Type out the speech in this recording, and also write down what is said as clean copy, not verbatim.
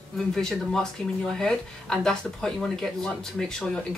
Envision the mark scheme in your head, and that's the point you want to get. You want to make sure you're in